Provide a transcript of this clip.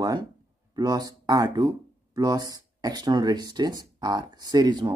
Plus R2 plus external resistance R सिरिजमा।